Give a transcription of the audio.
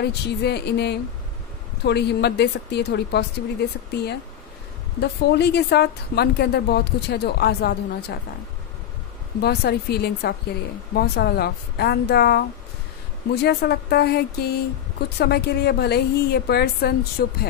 चीज़ें इन्हें थोड़ी हिम्मत दे सकती है, थोड़ी पॉजिटिविटी दे सकती है। द फोली के साथ मन के अंदर बहुत कुछ है जो आज़ाद होना चाहता है, बहुत सारी फीलिंग्स आपके लिए, बहुत सारा लव। एंड मुझे ऐसा लगता है कि कुछ समय के लिए भले ही ये पर्सन चुप है।